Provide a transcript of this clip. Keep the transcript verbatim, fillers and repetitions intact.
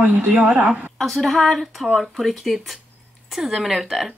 Inget att göra. Alltså det här tar på riktigt tio minuter.